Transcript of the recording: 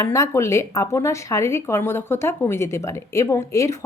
না করলে আপনার শারীরিক কর্মদক্ষতা কমে যেতে পারে এবং এর।